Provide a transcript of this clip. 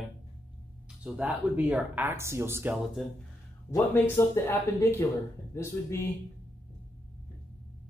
So that would be our axial skeleton. What makes up the appendicular? This would be